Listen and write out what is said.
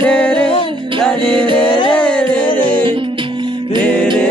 রে রে রে রে রে রে রে।